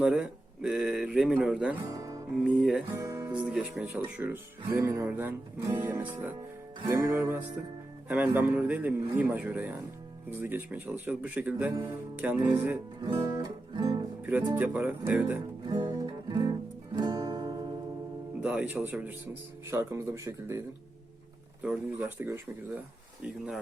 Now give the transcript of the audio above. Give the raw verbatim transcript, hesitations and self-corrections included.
Bunları e, re minörden mi'ye hızlı geçmeye çalışıyoruz. Re minörden mi'ye mesela. Re minör bastık. Hemen la minör değil de mi majöre yani. Hızlı geçmeye çalışacağız. Bu şekilde kendinizi pratik yaparak evde daha iyi çalışabilirsiniz. Şarkımız da bu şekildeydi. Dördüncü derste görüşmek üzere. İyi günler.